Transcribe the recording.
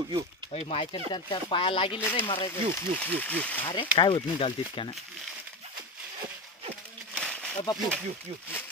अय, मायच्या त्या पाया लागेल रे मारायचं. You you you you. अरे. काय होत नाही त्याला तितक्यानं. अ बापू. You you.